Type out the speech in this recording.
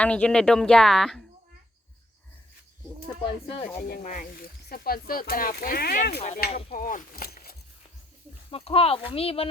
อันนี้จนได้ดมยา สปอนเซอร์ ยังมาอีก สปอนเซอร์ตราโป๊ยเซียนเขาได้ มาข้อบ่มีบ่